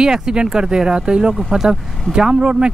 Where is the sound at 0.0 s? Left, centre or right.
Centre.